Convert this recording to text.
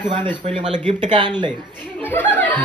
बांधायची पहिले मला गिफ्ट काय आणलंय?